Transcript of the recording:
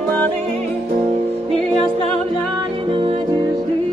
И оставляли надежды.